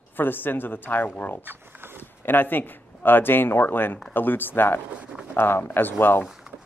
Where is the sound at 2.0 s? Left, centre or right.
Left.